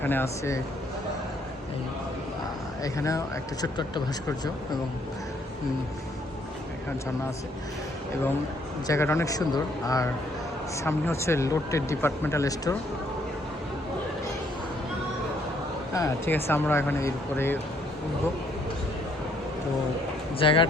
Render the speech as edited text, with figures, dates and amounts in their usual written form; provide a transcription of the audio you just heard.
এখানে আছে এই এখানেও একটা ছোট্ট একটা ভাস্কর্য এবং এখানে ঝর্ণা আছে এবং জায়গাটা অনেক সুন্দর। আর সামনে হচ্ছে লোট্টে ডিপার্টমেন্টাল স্টোর। হ্যাঁ ঠিক আছে, আমরা এখন এর উপরে উঠবো। তো জায়গা।